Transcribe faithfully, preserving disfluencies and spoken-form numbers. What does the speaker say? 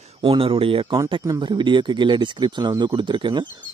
ஓனருடைய contact number வீடியோக்கு கீழே டிஸ்கிரிப்ஷனில் வந்து கொடுத்துருக்கேங்க.